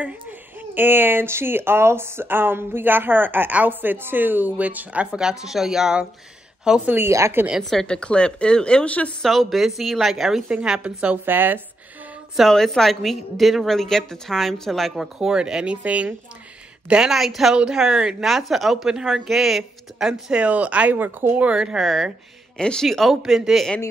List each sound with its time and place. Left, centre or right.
0.6 s a woman's voice: centre